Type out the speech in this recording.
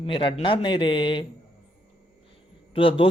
मी रडणार नाही रे. तुझा दोस्त.